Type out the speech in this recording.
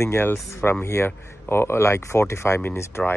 Else from here, or like 45 minutes drive.